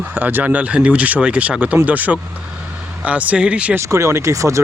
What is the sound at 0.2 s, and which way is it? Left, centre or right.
Speech, right.